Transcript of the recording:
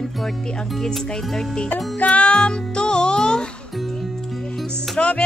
40 ang kids kay 30. Welcome to Strawberry.